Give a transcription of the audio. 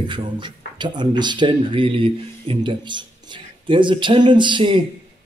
Background to understand really in depth. There's a tendency